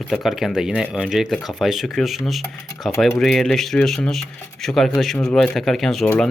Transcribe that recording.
Takarken de yine öncelikle kafayı söküyorsunuz. Kafayı buraya yerleştiriyorsunuz. Birçok arkadaşımız burayı takarken zorlanıyor.